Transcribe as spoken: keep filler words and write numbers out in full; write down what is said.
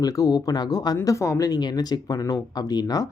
உங்களுக்கு ஓப்பன் ஆகும். அந்த ஃபார்மில் நீங்கள் என்ன செக் பண்ணணும் அப்படின்னா.